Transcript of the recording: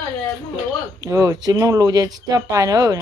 Ừ, chim nông lù cho bài nữa.